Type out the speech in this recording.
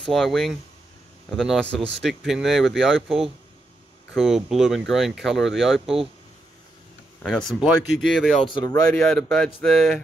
Fly wing. Another nice little stick pin there with the opal. Cool blue and green colour of the opal. I got some Blokey gear, the old sort of radiator badge there.